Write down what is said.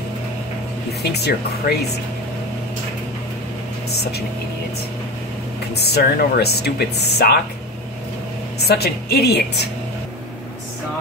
He thinks you're crazy. Such an idiot. Concern over a stupid sock? Such an idiot! Sock.